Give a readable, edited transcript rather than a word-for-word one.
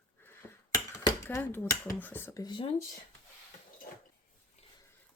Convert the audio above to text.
Chwilkę, dłutko muszę sobie wziąć.